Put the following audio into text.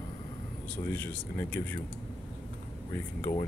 So these just, and it gives you where you can go.